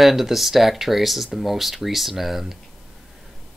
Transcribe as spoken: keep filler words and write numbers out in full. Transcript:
End of the stack trace is the most recent end.